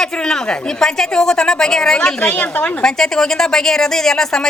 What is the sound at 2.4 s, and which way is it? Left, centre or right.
Speech, left.